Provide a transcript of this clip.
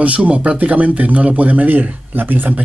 Consumo prácticamente no lo puede medir la pinza en